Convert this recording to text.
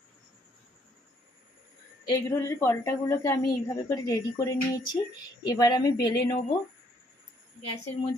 এগরোলের পরোটাগুলোকে আমি এইভাবে করে রেডি করে নিয়েছি। এবার আমি বেলে নেবো। গ্যাসের মধ্যে।